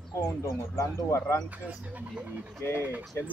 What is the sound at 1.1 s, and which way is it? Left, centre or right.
Speech, left.